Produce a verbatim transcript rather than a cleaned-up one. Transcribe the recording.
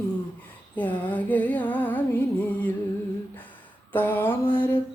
യാഗയാമിനിയിൽ താമര.